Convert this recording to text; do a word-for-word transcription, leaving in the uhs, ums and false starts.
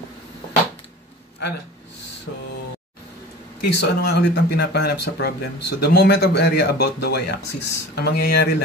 Ano? So, okay, so ano nga ulit ang pinapahanap sa problem? So, the moment of area about the y-axis. Ang mangyayari lang,